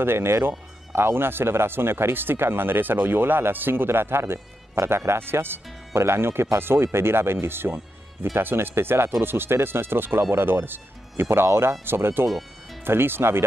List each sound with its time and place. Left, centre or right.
0.0 s speech: right